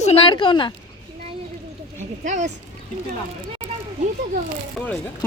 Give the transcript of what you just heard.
अडकव ना.